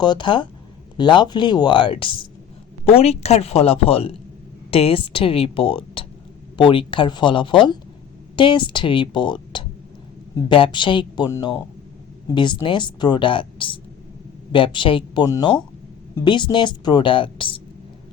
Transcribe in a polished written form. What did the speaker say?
কথা, লাভলি ওয়ার্ডস। পরীক্ষার ফলাফল, টেস্ট রিপোর্ট। পরীক্ষার ফলাফল, টেস্ট রিপোর্ট। ব্যবসায়িক পণ্য, বিজনেস প্রোডাক্টস। ব্যবসায়িক পণ্য, বিজনেস প্রোডাক্টস।